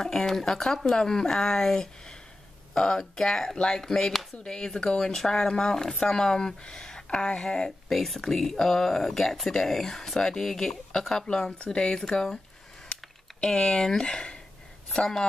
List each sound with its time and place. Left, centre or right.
0.0 s speech: centre
5.1 s speech: centre
7.9 s speech: centre
13.4 s speech: left